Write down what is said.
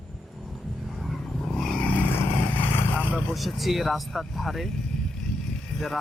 আমরা বসেছি রাস্তার ধারে, যে।